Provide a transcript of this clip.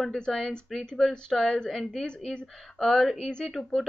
Designs, breathable styles, and these are easy to put.